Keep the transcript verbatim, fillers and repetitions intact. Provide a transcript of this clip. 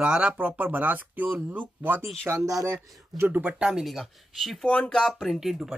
गरारा प्रॉपर बना सकते हो, लुक बहुत ही शानदार है। जो दुपट्टा मिलेगा शिफॉन का प्रिंटेड दुपट्टा।